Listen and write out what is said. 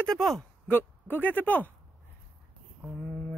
Get the ball. Go get the ball. Oh.